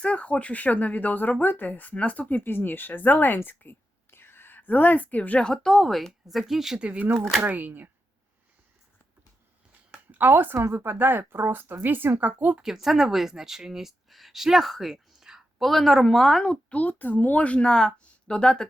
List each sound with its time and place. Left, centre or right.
0.0 s speech: left
2.4 s speech: left
4.1 s whispering: left
5.4 s speech: centre
6.7 s speech: right
7.0 s speech: right
10.2 s speech: right
12.6 s speech: centre
16.4 s speech: centre
16.7 s speech: left; by 18.7 s centre